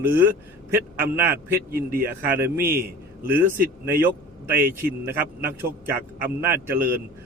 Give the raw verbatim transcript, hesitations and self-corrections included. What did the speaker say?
หรือเพชรอำนาจเพชรยินดีอะคาเดมี่หรือสิทธินายกเตชินนะครับ นักชกจากอำนาจเจริญ